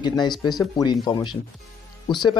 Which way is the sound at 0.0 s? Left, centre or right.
Centre.